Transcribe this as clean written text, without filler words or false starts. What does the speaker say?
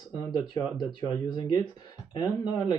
that you are using it, and like.